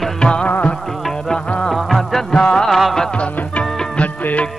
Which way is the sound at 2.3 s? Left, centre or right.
Left.